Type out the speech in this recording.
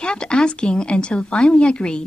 Kept asking until finally agreed.